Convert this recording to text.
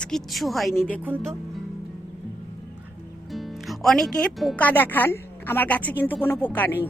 কিচ্ছু হয়নি, দেখুন তো। অনেকে পোকা দেখান, আমার গাছে কিন্তু কোনো পোকা নেই।